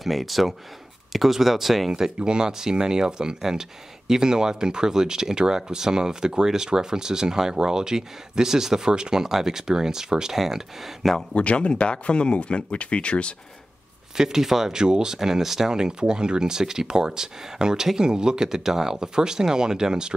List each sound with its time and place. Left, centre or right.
0.0 s speech: centre
1.9 s speech: centre
11.3 s speech: left
14.1 s speech: centre